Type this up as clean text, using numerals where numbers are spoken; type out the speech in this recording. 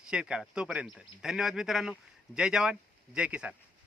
Share करा. तोपर्यंत धन्यवाद मित्रांनो. जय जवान, जय किसान.